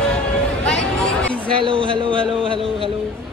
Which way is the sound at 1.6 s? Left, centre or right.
Centre.